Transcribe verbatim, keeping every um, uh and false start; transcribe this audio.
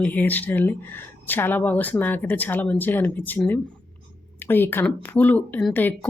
ఈ హెయిర్ స్టైల్ని చాలా బాగా వస్తుంది. నాకైతే చాలా మంచిగా అనిపించింది. ఈ కన పూలు ఎంత ఎక్కువ.